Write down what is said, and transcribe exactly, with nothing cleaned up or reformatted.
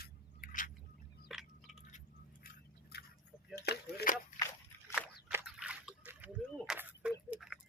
ตะเพียนสวยๆเลยครับ เร็ว